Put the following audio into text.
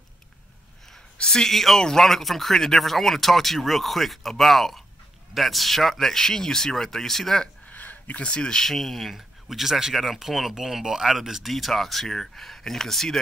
CEO Ronald from Creating a Difference. I want to talk to you real quick about that sheen you see right there. You see that? You can see the sheen. We just actually got done pulling a bowling ball out of this detox here, and you can see that.